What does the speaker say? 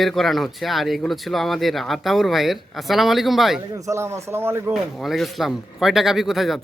বের করানো হচ্ছে। আর এগুলো ছিল আমাদের আতাউর ভাইয়ের। আসসালামু আলাইকুম ভাই। ওয়ালাইকুম সালাম, আসসালামু আলাইকুম। ওয়ালাইকুম আসসালাম। কয়টা গাভী কোথায় যাচ্ছে?